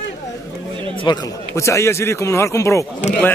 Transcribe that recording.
تبارك الله، وتحياتي لكم، نهاركم مبروك.